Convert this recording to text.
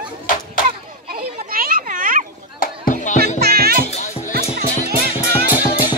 Ê, mà té hả?